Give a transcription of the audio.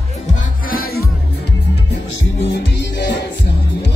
Wakaivona zvinondinetsa.